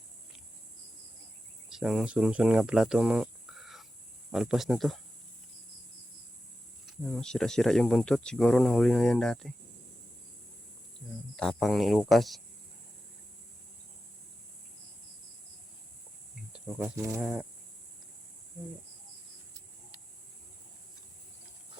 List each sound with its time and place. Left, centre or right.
1.7 s speech: centre
7.0 s speech: centre
11.3 s speech: centre
16.5 s speech: centre